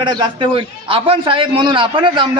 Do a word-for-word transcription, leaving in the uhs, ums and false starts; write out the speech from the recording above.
जास्त होईल. आपण साहेब म्हणून आपणच आमदार.